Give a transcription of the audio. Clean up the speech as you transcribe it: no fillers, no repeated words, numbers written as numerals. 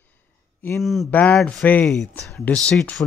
In bad faith, deceitful.